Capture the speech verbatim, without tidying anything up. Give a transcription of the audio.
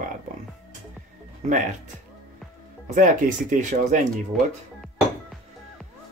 Mert az elkészítése az ennyi volt.